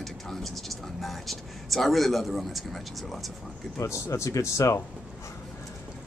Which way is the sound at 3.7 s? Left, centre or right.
Left.